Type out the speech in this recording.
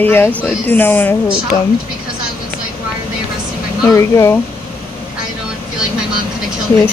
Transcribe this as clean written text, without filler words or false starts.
Yes, I do not want to hurt them. Because I was like, why are they arresting my mom? There we go. I don't feel like my mom could have killed my